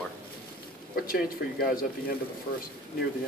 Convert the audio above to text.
What changed for you guys at the end of the first, near the